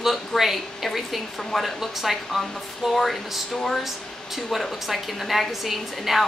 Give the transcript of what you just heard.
Look great. Everything from what it looks like on the floor in the stores to what it looks like in the magazines, and now